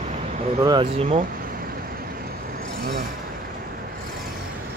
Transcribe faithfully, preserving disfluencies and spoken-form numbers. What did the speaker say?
Бародарои азизи мо.